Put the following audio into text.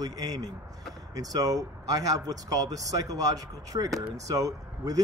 Aiming. And so I have what's called a psychological trigger. And so within